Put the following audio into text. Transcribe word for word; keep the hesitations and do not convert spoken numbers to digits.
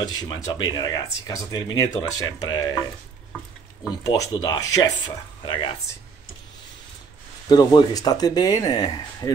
Oggi si mangia bene, ragazzi. Casa Terminator è sempre un posto da chef, ragazzi. Spero voi che state bene. E